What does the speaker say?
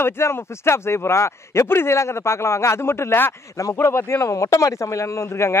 வச்சு தான் நம்ம ஃபிஷ் ட்ராப் செய்ய போறோம். எப்படி செய்யலாங்கிறத பார்க்கலாம் வாங்க. அது மட்டும் இல்ல, நம்ம கூட பார்த்தீங்கன்னா நம்ம மொட்டை மாடி சமையல் வந்திருக்காங்க.